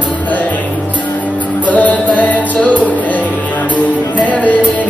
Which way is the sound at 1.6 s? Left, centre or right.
Left.